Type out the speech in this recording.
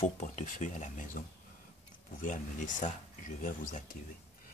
Faux portefeuille à la maison, vous pouvez amener ça, je vais vous activer.